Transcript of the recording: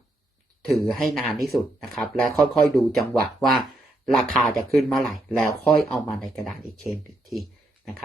ถือให้นานที่สุดนะครับ และค่อยๆดูจังหวะว่าราคาจะขึ้นเมื่อไหร่ แล้วค่อยเอามาในกระดาน Exchange อีกทีนะครับ